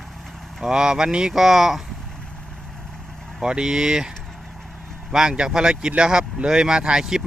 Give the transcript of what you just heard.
อ๋อวันนี้ก็ พอดี ว่างจากภารกิจแล้วครับ เลยมาถ่ายคลิป